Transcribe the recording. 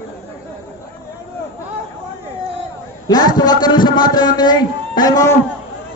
Last ఒక్క నిమిషం మాత్రమే ఉంది టైము.